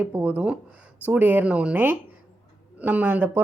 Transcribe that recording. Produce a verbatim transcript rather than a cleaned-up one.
போதும். சூடு ஏறின உடனே நம்ம அந்த.